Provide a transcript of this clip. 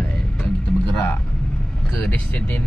Dan kita bergerak ke destinasi.